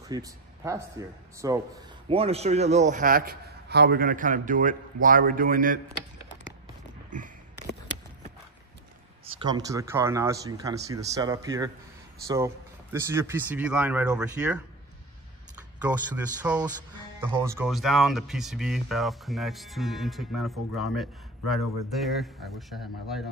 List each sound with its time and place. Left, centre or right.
0.1 s a man's voice: centre
7.1 s a sound: right
9.2 s speech: centre
16.4 s speech: centre